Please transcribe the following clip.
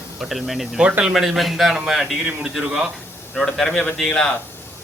Hotel management. Hotel management தான் நம்ம degree முடிச்சிருக்கோம். என்னோட திறமையை பார்த்தீங்களா?